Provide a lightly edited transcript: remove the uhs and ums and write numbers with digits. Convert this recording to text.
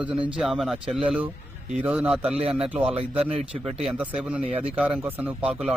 రోజు నుంచి ఆమె నా చెల్లెలు, ఈ రోజు నా తల్లి అన్నట్లు వాళ్ళ ఇద్దరిని విడిచిపెట్టి ఎంతసేపు నీ అధికారం కోసం నువ్వు పాకులు.